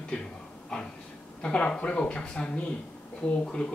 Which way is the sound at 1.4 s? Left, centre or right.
Left.